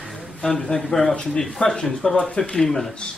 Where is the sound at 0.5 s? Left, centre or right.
Left.